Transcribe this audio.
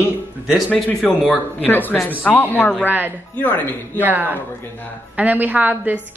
This makes me feel more, you know, Christmassy. I want more red. You know what I mean? You know what we're getting at. And then we have this